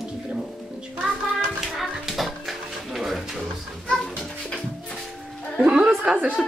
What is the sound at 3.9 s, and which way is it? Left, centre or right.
Dog, centre.